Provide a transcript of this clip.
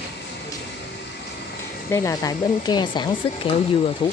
Đây là tại Bến Tre sản xuất kẹo dừa thủ.